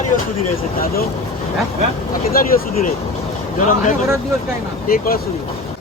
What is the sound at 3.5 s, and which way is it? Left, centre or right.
Speech, left.